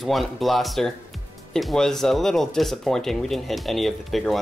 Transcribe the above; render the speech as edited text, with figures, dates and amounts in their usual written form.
One blaster. It was a little disappointing. We didn't hit any of the bigger ones.